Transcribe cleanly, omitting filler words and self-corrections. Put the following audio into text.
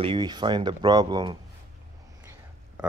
We find the problem.